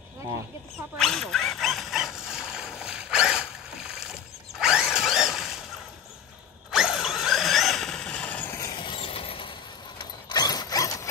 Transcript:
I can't get the proper angle.